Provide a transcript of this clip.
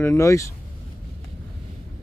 Night.